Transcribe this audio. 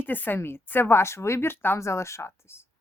Самі. Це ваш вибір там залишатись.